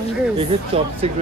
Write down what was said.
एक है चॉपस्टिक।